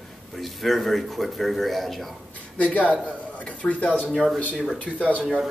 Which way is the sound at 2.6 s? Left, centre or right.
Left.